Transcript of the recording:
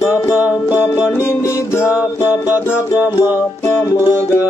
পা পা পা পা নি নি ধা পা পা ধা পা মা পা মা গা।